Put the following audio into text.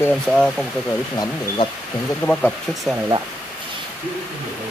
Em sẽ có một cái clip ngắn để hướng dẫn các bác gập chiếc xe này lại.